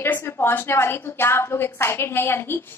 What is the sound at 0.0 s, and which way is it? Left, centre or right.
A woman's voice, left.